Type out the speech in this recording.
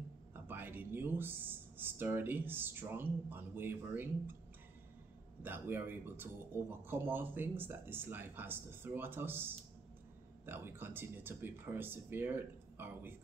Abide in you, sturdy, strong, unwavering, that we are able to overcome all things that this life has to throw at us, that we continue to be persevered, or we